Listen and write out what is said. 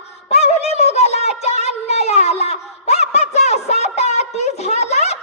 पाहुणी मुघलाच्या अन्यायाला बापाचा साटा अति झाला.